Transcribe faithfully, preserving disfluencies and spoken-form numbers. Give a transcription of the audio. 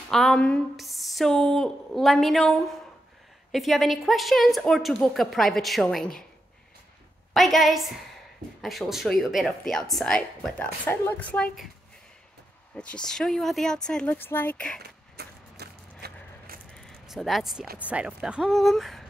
Um, so let me know if you have any questions or to book a private showing. Bye guys. I shall show you a bit of the outside, what the outside looks like. Let's just show you how the outside looks like. So that's the outside of the home.